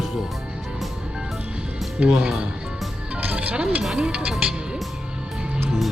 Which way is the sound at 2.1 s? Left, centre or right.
Right.